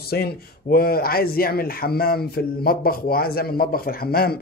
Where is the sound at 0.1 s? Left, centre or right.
Left.